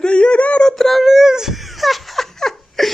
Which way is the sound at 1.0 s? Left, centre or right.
Centre.